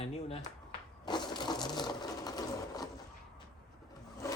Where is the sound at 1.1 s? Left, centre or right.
Centre.